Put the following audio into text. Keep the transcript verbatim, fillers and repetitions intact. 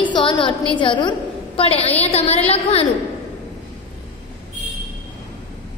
સો નોટની જરૂર પડે. અહીંયા તમારે લખવાનું.